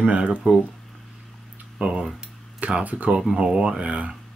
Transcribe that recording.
Mærker på, og kaffekoppen herovre er.